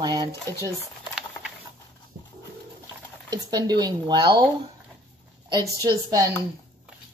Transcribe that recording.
Plant. It's been doing well. It's just been